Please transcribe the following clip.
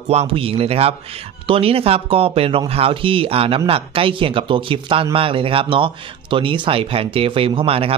กว้างผู้หญิงเลยนะครับ ตัวนี้นะครับก็เป็นรองเท้าที่น้ำหนักใกล้เคียงกับตัว Clifton มากเลยนะครับเนาะตัวนี้ใส่แผ่น J-frame เข้ามานะครับ